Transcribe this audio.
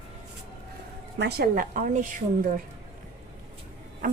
মাশাআল্লাহ, অনেক সুন্দর।